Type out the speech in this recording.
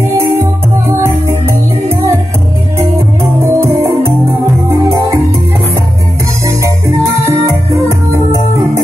Ngopo ninggalke lunga.